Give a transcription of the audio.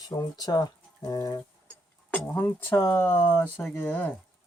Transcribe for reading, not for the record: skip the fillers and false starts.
용차, 황차색의.